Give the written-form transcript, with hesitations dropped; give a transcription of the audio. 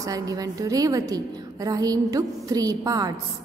Are given to Revati. Rahim took 3 parts.